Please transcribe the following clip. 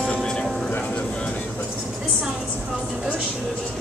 This song is called Negotiating.